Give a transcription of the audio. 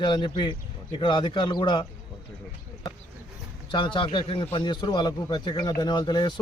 చేయాలని చెప్పి ఇక్కడ అధికారులు కూడా చాలా చాకచక్యంగా పనిచేస్తారు. వాళ్ళకు ప్రత్యేకంగా ధన్యవాదాలు తెలియజేస్తూ.